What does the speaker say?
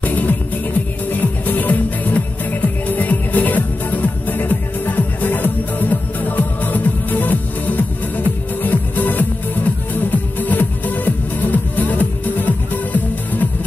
(no speech)